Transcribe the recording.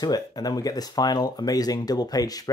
To it, and then we get this final amazing double page spread.